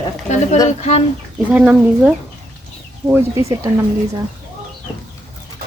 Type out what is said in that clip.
তাহলে পরে খান। ইসার নাম লিজা। ওই যে পিসেরটার নাম লিজা।